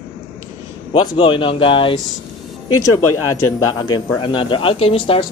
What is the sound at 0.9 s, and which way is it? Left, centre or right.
A man's voice, centre.